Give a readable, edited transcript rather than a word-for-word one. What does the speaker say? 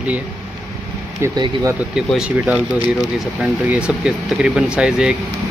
लिए। ये तो एक ही बात होती है, कोई सी भी डाल दो, हीरो की, स्प्लेंडर की, सबके तकरीबन साइज़ एक।